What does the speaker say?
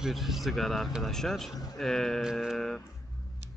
Bir sigara arkadaşlar.